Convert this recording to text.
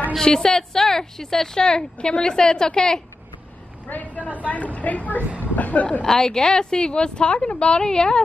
She said, sir. She said, sure. Kimberly said it's okay. Ray's gonna sign the papers? I guess he was talking about it, yeah.